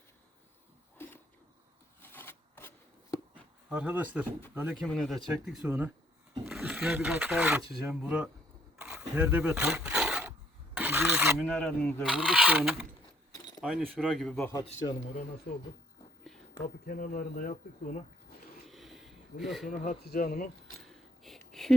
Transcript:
Arkadaşlar, kalekimini de çektik sonra. Üstüne bir kat daha geçeceğim. Bura perde beton. Güzelce mineralini de vurduk sonra. Aynı şura gibi bak Hatice Hanım, ora nasıl oldu? Kapı kenarlarında yaptık sonra. Bundan sonra Hatice Hanım'ın.